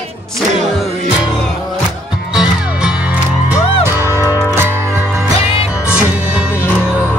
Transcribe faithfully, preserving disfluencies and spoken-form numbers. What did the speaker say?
To you. To you.